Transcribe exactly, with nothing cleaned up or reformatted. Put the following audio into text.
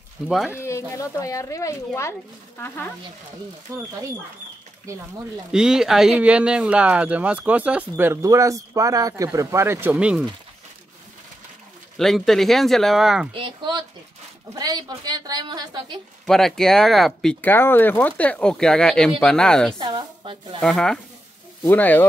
Va. Y en el otro allá arriba igual. Ajá. Y el cariño, solo el cariño del amor y la amistad. Y ahí vienen las demás cosas, verduras para que prepare Chomín. La inteligencia le va. Ejote. Freddy, ¿por qué traemos esto aquí? Para que haga picado de ejote o que haga empanadas. Ajá. Una de dos.